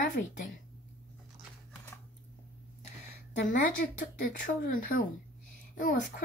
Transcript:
Everything. The magic took the children home. It was